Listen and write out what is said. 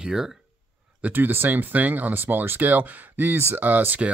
Here that do the same thing on a smaller scale. These scale.